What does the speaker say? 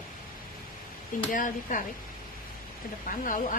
Tinggal ditarik ke depan, lalu.